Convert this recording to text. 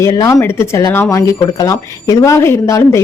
எல்லாம் எடுத்து செல்லலாம், வாங்கி கொடுக்கலாம். எதுவாக இருந்தாலும்.